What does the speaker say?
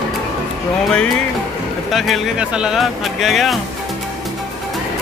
क्यों भाई, इतना खेल के कैसा लगा, थक गया क्या?